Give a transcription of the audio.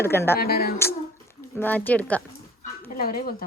എടുക്കണ്ട, മാറ്റിയെടുക്കാം. അല്ല, ഒരേപോലത്തെ.